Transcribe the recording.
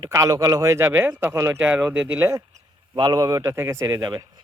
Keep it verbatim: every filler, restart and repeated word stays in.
একটু কালো কালো হয়ে যাবে, তখন ওইটা রোদে দিলে ভালোভাবে ওটা থেকে সেরে যাবে।